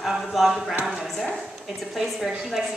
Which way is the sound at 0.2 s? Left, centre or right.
Centre.